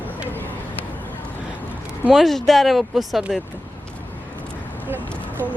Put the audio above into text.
Можеш дерево посадити.